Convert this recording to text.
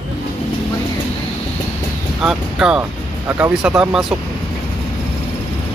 AK Wisata masuk.